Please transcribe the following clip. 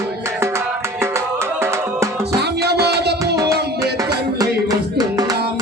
సామ్యవాదపు అంబేద్కరులై వస్తున్నాం.